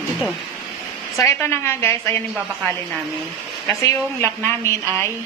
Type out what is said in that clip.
Ito. So, ito na nga guys. Ayan yung babakalin namin. Kasi yung lock namin ay